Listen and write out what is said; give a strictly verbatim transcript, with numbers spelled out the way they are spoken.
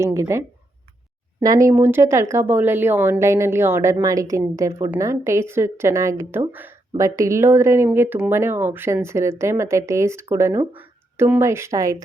ಇದೆ. ನಾನು ಈ ಮುಂಚೆ ತಡ್ಕ ಬೌಲಲ್ಲಿ ಆನ್ಲೈನಲ್ಲಿ ಆರ್ಡರ್ ಮಾಡಿ ತಿಂದಿದ್ದೆ ಫುಡ್ನ, ಟೇಸ್ಟ್ ಚೆನ್ನಾಗಿತ್ತು. ಬಟ್ ಇಲ್ಲೋದರೆ ನಿಮಗೆ ತುಂಬಾ ಆಪ್ಷನ್ಸ್ ಇರುತ್ತೆ ಮತ್ತು ಟೇಸ್ಟ್ ಕೂಡ ತುಂಬ ಇಷ್ಟ ಆಯಿತು.